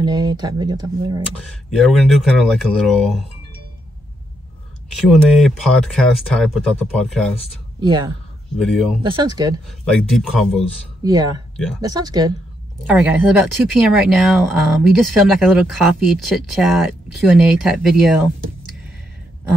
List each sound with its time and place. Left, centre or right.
0.0 s speech: centre
1.4 s speech: centre
5.0 s speech: centre
7.8 s speech: centre
8.5 s speech: centre
9.0 s speech: centre
9.7 s speech: centre
11.5 s speech: centre
11.8 s speech: centre
12.7 s speech: centre